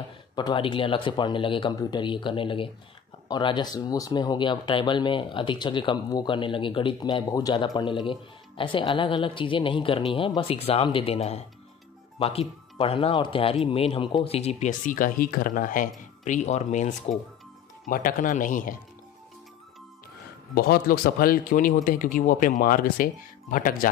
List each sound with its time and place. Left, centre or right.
0.4 s a man's voice: centre
20.5 s a man's voice: left